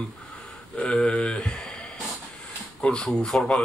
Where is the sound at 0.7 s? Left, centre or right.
Left.